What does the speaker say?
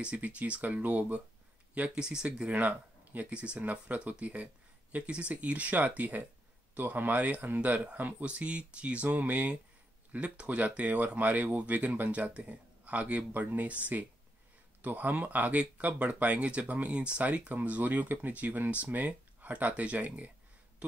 किसी भी चीज़ का लोभ या किसी से घृणा या किसी से नफरत होती है या किसी से ईर्ष्या आती है, तो हमारे अंदर हम उसी चीज़ों में लिप्त हो जाते हैं और हमारे वो विघ्न बन जाते हैं आगे बढ़ने से। तो हम आगे कब बढ़ पाएंगे? जब हम इन सारी कमज़ोरियों के अपने जीवन में हटाते जाएंगे। तो।